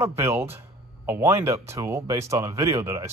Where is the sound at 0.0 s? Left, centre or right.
Centre.